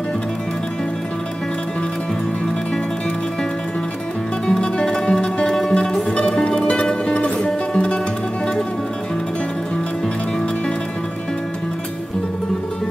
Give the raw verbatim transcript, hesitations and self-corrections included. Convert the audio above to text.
(no speech)